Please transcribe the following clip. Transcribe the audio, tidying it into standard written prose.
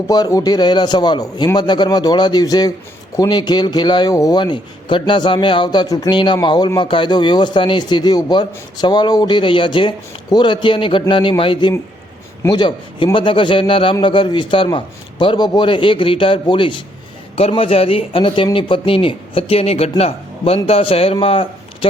ઉપર ઉઠી રહેલા સવાલો. હિંમતનગરમાં ધોળા દિવસે ખૂની ખેલ ખેલાયો હોવાની ઘટના સામે આવતા ચૂંટણીના માહોલમાં કાયદો વ્યવસ્થાની સ્થિતિ ઉપર સવાલો ઉઠી રહ્યા છે. ક્રૂર હત્યાની ઘટનાની માહિતી મુજબ, હિંમતનગર શહેરના રામનગર વિસ્તારમાં ભર બપોરે એક રિટાયર્ડ પોલીસ કર્મચારી અને તેમની પત્નીની હત્યાની ઘટના બનતા શહેરમાં.